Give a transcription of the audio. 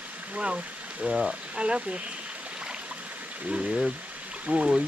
Wow. Yeah. I love it. Yeah, boy.